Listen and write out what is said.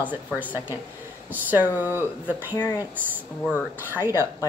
Pause it for a second. So the parents were tied up by